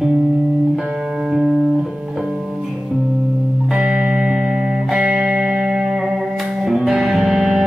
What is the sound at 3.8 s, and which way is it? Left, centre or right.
Music, centre.